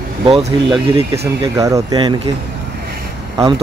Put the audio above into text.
बहुत ही लग्जरी किस्म के घर होते हैं इनके। हम तो।